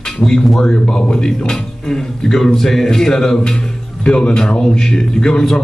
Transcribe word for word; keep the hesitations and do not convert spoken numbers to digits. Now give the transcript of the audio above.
We worry about what they doing. Mm. You get what I'm saying? Instead of building our own shit. You get what I'm talking?